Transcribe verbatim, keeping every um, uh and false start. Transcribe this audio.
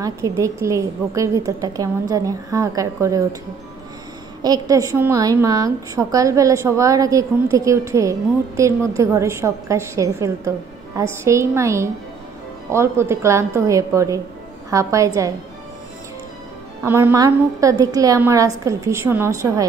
মাকে দেখলে বুকের ভিতরটা কেমন জানি হাহাকার করে ওঠে। একটা সময় মা সকালবেলা সবার আগে ঘুম থেকে উঠে মুহূর্তের মধ্যে ঘরের সব কাজ সেরে ফেলতো, আর সেই মাই অল্পতে ক্লান্ত হয়ে পড়ে, হাঁপায় যায়। আমার মার মুখটা দেখলে আমার আজকাল ভীষণ অসহায়।